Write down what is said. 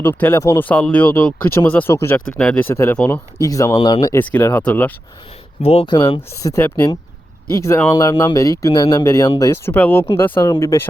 Telefonu sallıyorduk. Kıçımıza sokacaktık neredeyse telefonu. İlk zamanlarını eskiler hatırlar. Volkan'ın, Stepn'in ilk zamanlarından beri, ilk günlerinden beri yanındayız. Super Volkan da sanırım bir 5